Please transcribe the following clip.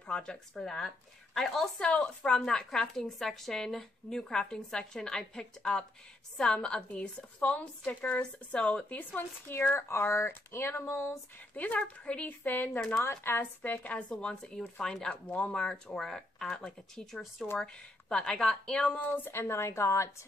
Projects for that. I also, from that crafting section, new crafting section, I picked up some of these foam stickers. So these ones here are animals. These are pretty thin. They're not as thick as the ones that you would find at Walmart or at like a teacher store. But I got animals, and then I got